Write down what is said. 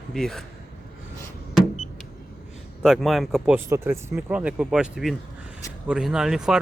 Біг. Так, маємо капот 130 мікрон, як ви бачите, він в оригінальній фарбі.